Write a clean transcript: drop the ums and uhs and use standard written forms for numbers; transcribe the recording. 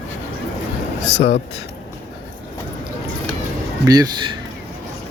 Saat 1.